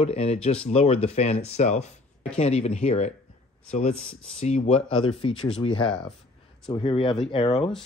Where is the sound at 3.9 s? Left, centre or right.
Centre.